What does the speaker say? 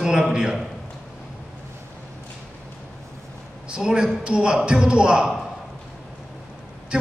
もなくリアル。その列島がってことは。